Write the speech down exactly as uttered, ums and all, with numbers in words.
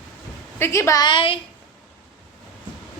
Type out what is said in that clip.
Tikki, bye.